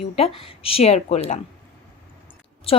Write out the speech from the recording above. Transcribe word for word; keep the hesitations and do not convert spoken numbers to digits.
ভিউটা শেয়ার করলাম।